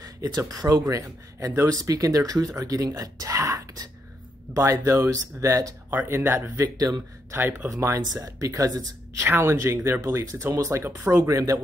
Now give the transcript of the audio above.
It's a program, and those speaking their truth are getting attacked by those that are in that victim type of mindset because it's challenging their beliefs. It's almost like a program that